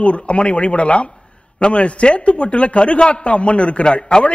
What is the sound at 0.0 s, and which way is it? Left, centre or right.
A man's voice, left.